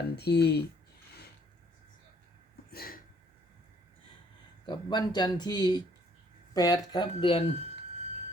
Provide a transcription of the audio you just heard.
ที่ กับวันจันทร์ที่ 8 ครับเดือน